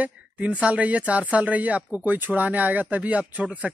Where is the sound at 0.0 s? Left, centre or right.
Right.